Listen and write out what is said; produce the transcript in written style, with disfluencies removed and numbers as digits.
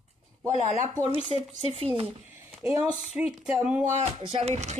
Voilà, là pour lui, c'est fini. Et ensuite, moi, j'avais pris.